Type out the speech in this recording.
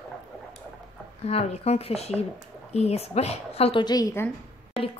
هاوليكم كيفاش يصبح، خلطوا جيدا.